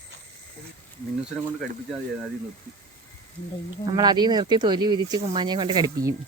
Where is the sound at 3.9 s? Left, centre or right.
Centre.